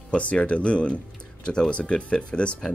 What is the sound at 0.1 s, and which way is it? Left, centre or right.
Speech, left.